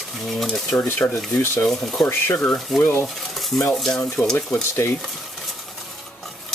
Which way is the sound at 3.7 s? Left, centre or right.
Centre.